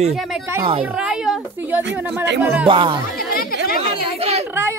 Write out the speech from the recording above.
Que me caiga un rayo si yo digo una mala palabra. Va. El rayo.